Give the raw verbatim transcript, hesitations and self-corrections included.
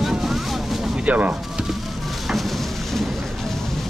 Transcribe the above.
几点啊？